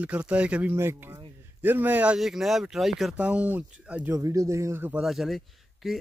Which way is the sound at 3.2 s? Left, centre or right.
Right.